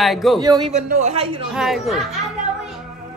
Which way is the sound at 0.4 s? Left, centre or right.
Centre.